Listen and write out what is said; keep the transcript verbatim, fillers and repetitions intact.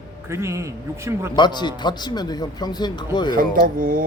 괜히 욕심 부렸다가. 마치 다치면 형 평생 그거예요. 한다고.